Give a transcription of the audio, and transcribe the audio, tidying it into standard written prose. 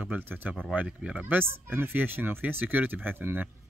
تعتبر وايد كبيرة، بس انه فيها شنو؟ فيها security بحيث انه.